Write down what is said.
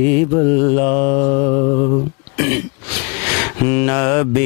अल्लाह। नबी।